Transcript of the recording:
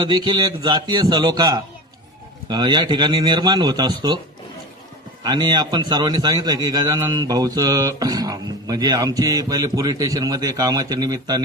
देखील एक जातीय सलोखा या ठिकाणी निर्माण होत असतो. आणि आपण सर्वांनी सांगितलं की गजानन भाऊचं म्हणजे आमची पहिले पोलीस स्टेशनमध्ये कामाच्या निमित्ताने.